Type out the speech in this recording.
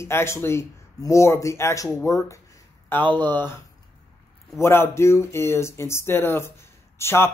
Actually, more of the actual work. What I'll do is, instead of chopping